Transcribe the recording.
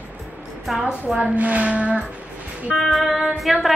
Kaos warna. Dan yang terakhir.